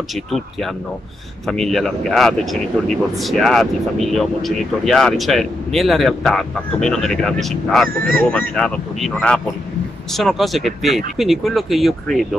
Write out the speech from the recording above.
Oggi tutti hanno famiglie allargate, genitori divorziati, famiglie omogenitoriali, cioè nella realtà, tantomeno nelle grandi città come Roma, Milano, Torino, Napoli, sono cose che vedi. Quindi quello che io credo